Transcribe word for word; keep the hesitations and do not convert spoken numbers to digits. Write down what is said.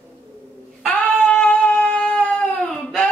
Oh, no.